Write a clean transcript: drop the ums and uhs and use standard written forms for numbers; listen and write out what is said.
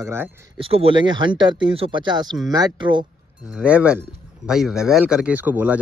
लग रहा है। इसको बोलेंगे हंटर 350 मेट्रो रेवेल, भाई रेवेल करके इसको बोला।